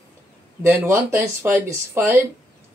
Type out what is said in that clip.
Then 1 times 5 is 5.